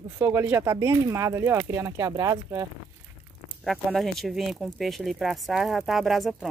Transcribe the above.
O fogo ali já tá bem animado ali, ó, criando aqui a brasa pra quando a gente vir com o peixe ali pra assar, já tá a brasa pronta.